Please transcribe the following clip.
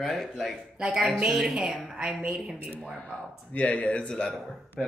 Right? Like, Like I made him be more involved. Yeah, it's a lot of work.